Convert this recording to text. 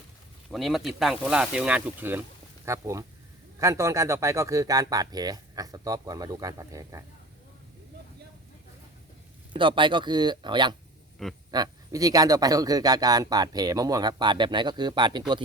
วันนี้มาติดตั้งโซลาร์เซลล์งานฉุกเฉินครับผม ขั้นตอนการต่อไปก็คือการปาดแผลอ่ะ stop ก่อนมาดูการปาดแผลกัน ต่อไปก็คือเอายัง อ่ะวิธีการต่อไปก็คือการปาดแผลมะม่วงครับ ปาดแบบไหนก็คือปาดเป็นตัว